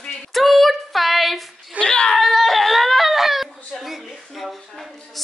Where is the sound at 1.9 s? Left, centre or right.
Left.